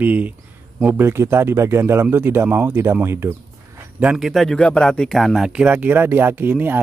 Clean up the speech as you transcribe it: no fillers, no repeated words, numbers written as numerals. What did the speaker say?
Di mobil kita di bagian dalam itu tidak mau hidup. Dan kita juga perhatikan, nah kira-kira di aki ini.